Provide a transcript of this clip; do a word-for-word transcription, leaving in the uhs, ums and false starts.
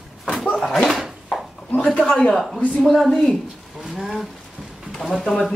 Ba, aray? Umakit ka kaya? Magsisimula na eh. Huwag na. Tamad-tamad.